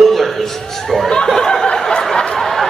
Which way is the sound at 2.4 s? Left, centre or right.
Centre.